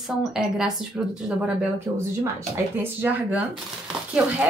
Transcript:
São graças aos produtos da Borabella que eu uso demais. Aí tem esse de argan, que eu